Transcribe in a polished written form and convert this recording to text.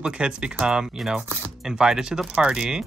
Duplicates become, you know, invited to the party.